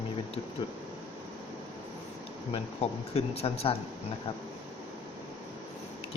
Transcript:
มีเป็นจุดๆ เหมือนผมขึ้นสั้นๆนะครับ